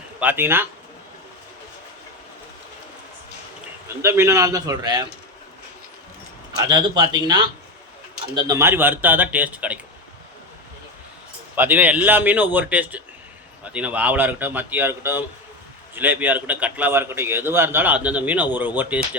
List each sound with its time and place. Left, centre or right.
0.2 s a man's voice: centre
4.0 s a man's voice: centre
6.7 s a man's voice: centre
8.4 s a man's voice: centre
11.5 s a man's voice: centre